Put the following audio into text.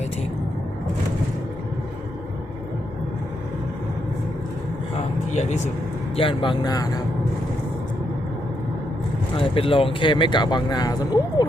เทค ห้างที่ใหญ่ที่สุดย่านบางนานะครับ อาจจะเป็นรองแค่ไม่กะบางนาตอนนู้น